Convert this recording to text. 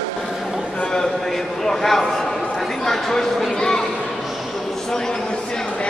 The little house. I think my choice is going to be someone who's sitting down.